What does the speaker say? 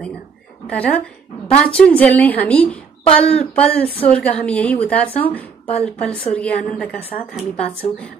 तर बाँचुन्जेल नै हामी पल पल स्वर्ग हामी यहीँ उतार्छौँ, पल पल स्वर्गीय आनन्दका साथ हामी बाँच्छौँ।